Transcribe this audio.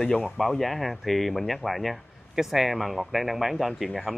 Vô Ngọt báo giá ha, thì mình nhắc lại nha, cái xe mà Ngọt đang bán cho anh chị ngày hôm.